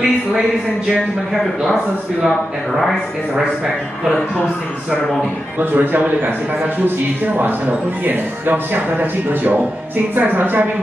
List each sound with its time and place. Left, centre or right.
2.2 s speech: centre
5.6 s speech: right
8.0 s speech: right